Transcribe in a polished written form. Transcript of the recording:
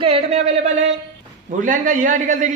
के रेट में अवेलेबल है। वुडलैंड का ये आर्टिकल देख।